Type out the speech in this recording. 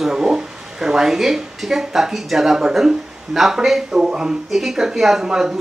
जो है वो करवाएंगे, ठीक है, ताकि ज़्यादा बर्डन ना पड़े। तो हम एक एक करके आज हमारा।